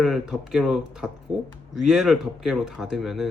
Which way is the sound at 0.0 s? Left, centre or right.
Centre.